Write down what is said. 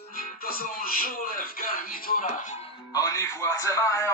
To są żule w garniturach. Oni władzę mają.